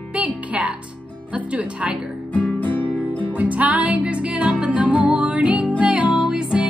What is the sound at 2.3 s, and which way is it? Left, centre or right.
Music, left.